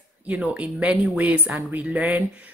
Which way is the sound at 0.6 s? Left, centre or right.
Right.